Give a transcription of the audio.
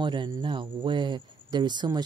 Than now, where there is so much.